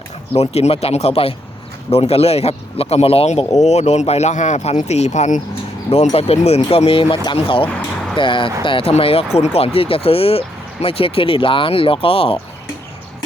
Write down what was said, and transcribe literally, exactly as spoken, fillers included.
โดนกินมาจำเขาไป โดนกันเรื่อยครับ แล้วก็มาร้องบอกโอ้โดนไปแล้วห้าพันสี่พันโดนไปเป็นหมื่นก็มีมาจำเขา แต่แต่ทำไมว่าคุณก่อนที่จะซื้อไม่เช็คเครดิตร้านแล้วก็